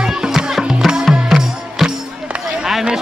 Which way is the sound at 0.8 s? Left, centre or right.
Centre.